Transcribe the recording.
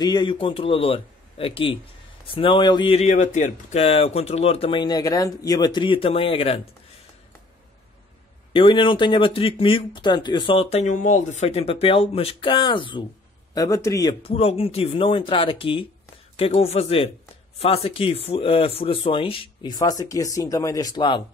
E o controlador aqui, senão ele iria bater, porque o controlador também é grande e a bateria também é grande. Eu ainda não tenho a bateria comigo, portanto eu só tenho um molde feito em papel, mas caso a bateria por algum motivo não entrar aqui, o que é que eu vou fazer? Faço aqui furações e faço aqui assim também deste lado.